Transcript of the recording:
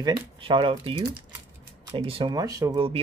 Shout out to you. Thank you so much. So we'll be